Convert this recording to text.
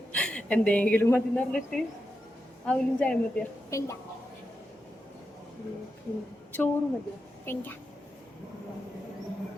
എന്തെങ്കിലും മതി പറഞ്ഞിട്ട് അവലും ചായ മതിയാ? ചോറ് മതിയാ?